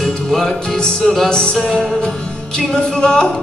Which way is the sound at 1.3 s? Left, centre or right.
Centre.